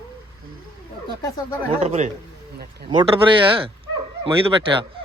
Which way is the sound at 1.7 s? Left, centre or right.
Right.